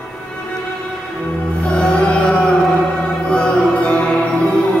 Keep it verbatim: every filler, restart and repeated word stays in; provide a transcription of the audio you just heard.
Hello, welcome.